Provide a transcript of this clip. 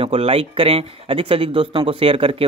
को लाइक करें, अधिक से अधिक दोस्तों को शेयर करके।